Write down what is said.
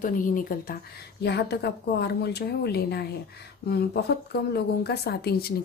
तो नहीं निकलता। यहाँ तक आपको आर्महोल जो है वो लेना है। बहुत कम लोगों का 7 इंच।